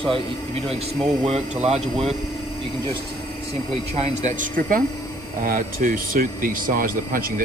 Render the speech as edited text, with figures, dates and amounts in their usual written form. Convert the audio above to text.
So if you're doing small work to larger work, you can just simply change that stripper to suit the size of the punching.